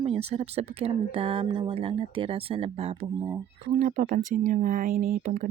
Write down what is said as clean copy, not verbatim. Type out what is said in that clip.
Yung sarap sa pakiramdam na walang natira sa lababo mo. Kung napapansin nyo nga, ay iniipon ko.